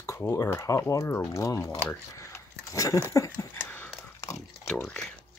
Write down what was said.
Cold or hot water or warm water? Dork.